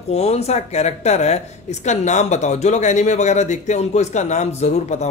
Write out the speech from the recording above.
कौन सा कैरेक्टर है, इसका नाम बताओ। जो लोग एनिमे वगैरह देखते हैं उनको इसका नाम जरूर पता।